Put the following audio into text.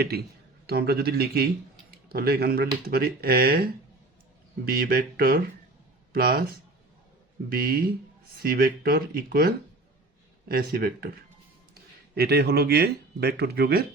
এটি। তো আমরা যদি লিখি, তাহলে এখানে আমরা লিখতে পারি A B vector plus B C vector equal A C vector. এটাই হলো গিয়ে ভেক্টর যোগের।